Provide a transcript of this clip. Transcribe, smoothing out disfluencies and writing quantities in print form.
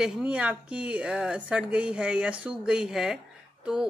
टहनी आपकी सड़ गई है या सूख गई है तो।